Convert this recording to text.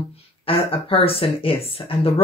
a person is. And the